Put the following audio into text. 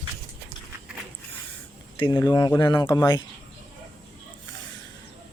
Tinulungan ko na ng kamay.